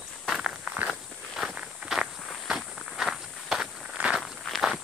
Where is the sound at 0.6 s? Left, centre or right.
Centre.